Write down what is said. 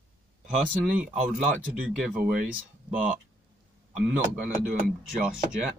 Personally, I would like to do giveaways, but I'm not going to do them just yet.